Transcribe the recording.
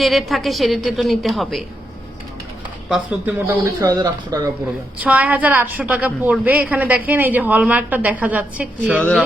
Rate থাকে সে রেটে তো নিতে হবে। 5 রত্তি মোটামুটি 6800 টাকা পড়বে। 6800 টাকা পড়বে। এখানে দেখেন, এই যে হলমার্কটা দেখা যাচ্ছে। 6,800।